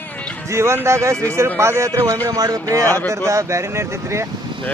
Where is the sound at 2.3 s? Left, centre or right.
Right.